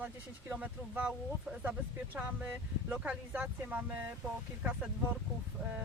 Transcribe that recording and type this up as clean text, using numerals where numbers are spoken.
10 km wałów, zabezpieczamy lokalizację, mamy po kilkaset worków.